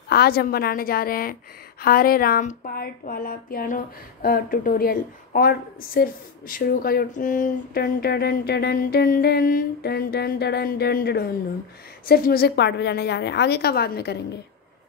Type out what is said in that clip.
आज हम बनाने जा रहे हैं हरे राम पार्ट वाला पियानो ट्यूटोरियल। और सिर्फ शुरू का जो ton ton ton ton ton ton ton ton ton ton ton सिर्फ म्यूज़िक पार्ट बजाने जा रहे हैं, आगे का बाद में करेंगे।